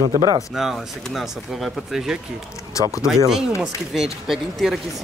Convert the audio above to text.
No antebraço? Não, essa aqui não, só vai proteger aqui. Só o cotovelo. Mas tem umas que vende, que pega inteira aqui.